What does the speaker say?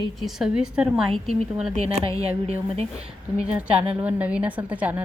सविस्तर माहिती मी तुम्हाला देणार आहे या व्हिडिओमध्ये. तुम्ही जर चॅनलवर नवीन असाल तर चॅनल.